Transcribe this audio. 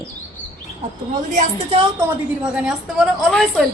আর তোমরা যদি আসতে চাও তোমার দিদির বাগানে আসতে পারো, অলওয়েজ।